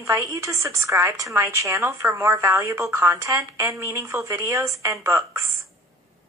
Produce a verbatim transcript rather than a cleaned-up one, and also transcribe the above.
Invite you to subscribe to my channel for more valuable content and meaningful videos and books.